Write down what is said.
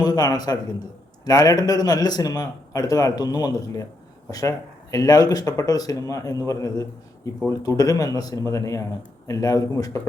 നമുക്ക് കാണാൻ സാധിക്കുന്നത്. ലാലേട്ടന്റെ ഒരു നല്ല സിനിമ അടുത്ത കാലത്തൊന്നും വന്നിട്ടില്ല. പക്ഷേ എല്ലാവർക്കും ഇഷ്ടപ്പെട്ട ഒരു സിനിമ എന്ന് പറഞ്ഞത് ഇപ്പോൾ തുടരും എന്ന സിനിമ തന്നെയാണ് എല്ലാവർക്കും ഇഷ്ടപ്പെട്ട.